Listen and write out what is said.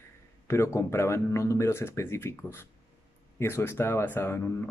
Pero compraban unos números específicos. Eso estaba basado en un